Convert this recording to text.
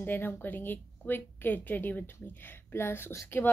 Then हम करेंगे quick get ready with me. Plus उसके बाद।